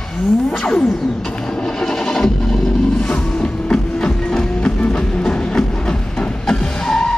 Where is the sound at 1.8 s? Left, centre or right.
Centre.